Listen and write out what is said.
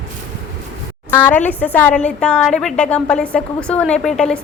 ఆరలిస్త సారలిత్త ఆడబిడ్డ గంపలిస్త కూసూనే పీటలిస్త.